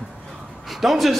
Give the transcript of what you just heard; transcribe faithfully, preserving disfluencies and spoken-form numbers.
Don't just.